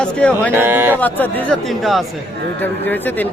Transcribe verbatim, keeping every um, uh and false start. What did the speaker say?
আজকে হয় না, দুটো বাচ্চা দিয়েছে, তিনটা আছে। দুইটা বিক্রি হয়েছে, তিনটা।